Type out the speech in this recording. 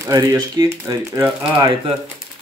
Орешки. Это...